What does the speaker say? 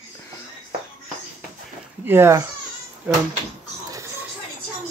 Yeah. You're trying to tell me.